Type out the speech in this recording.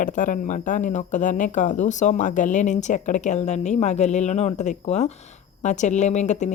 పెడతారనమాట. నేను ఒక్కదాన్నే కాదు. సో మా గల్లీ నుంచి ఎక్కడికి వెళ్దండి, మా గల్లీలోనే ఉంటుంది ఎక్కువ. మా చెల్లెమో ఇంకా తినే.